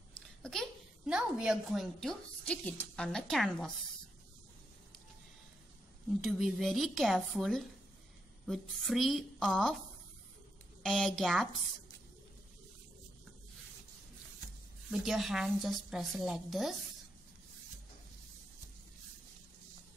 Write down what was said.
Okay, now we are going to stick it on the canvas. To be very careful with free of air gaps. With your hand just press it like this.